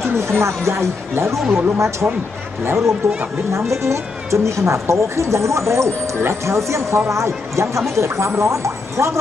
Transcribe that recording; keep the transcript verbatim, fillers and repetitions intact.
ที่มีขนาดใหญ่และร่วงหล่นลงมาชน แล้วรวมตัวกับเม็ดน้ำเล็กๆ จนมีขนาดโตขึ้นอย่างรวดเร็ว และแคลเซียมคลอไรด์ยังทำให้เกิดความร้อนความ